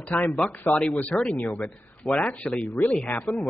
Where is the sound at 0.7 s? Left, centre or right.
Left.